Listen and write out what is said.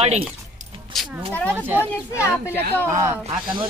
తర్వాత ఫోన్ చేసి ఆ పిల్లతో. ఆ.